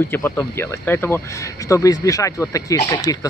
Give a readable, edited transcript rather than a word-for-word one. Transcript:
Будете потом делать. Поэтому, чтобы избежать вот таких каких-то